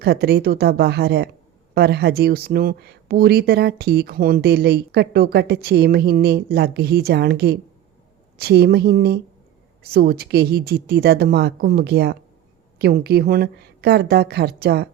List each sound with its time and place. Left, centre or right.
0.0 s speech: right